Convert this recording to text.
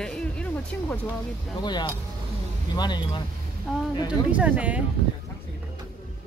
이런 거 친구가 좋아하겠다. 요거야. 2만 원, 2만 원. 아, 그거 좀 비싸네.